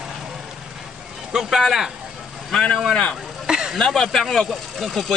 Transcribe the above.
Pʋg-paala, maana wãna, n na n bao pag n wa kõ fo.